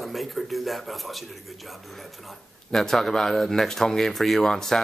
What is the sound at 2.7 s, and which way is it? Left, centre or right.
Speech, centre.